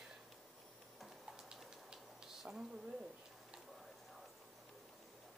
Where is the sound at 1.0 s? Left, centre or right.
Centre.